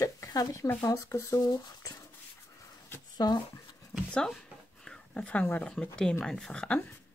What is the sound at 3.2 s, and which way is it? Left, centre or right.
Speech, left.